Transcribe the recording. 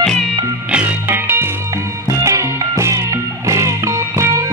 (no speech)